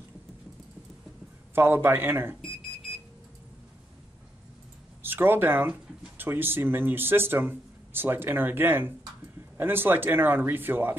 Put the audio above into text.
followed by enter. Scroll down until you see Menu System, select enter again, and then select enter on Refuel option.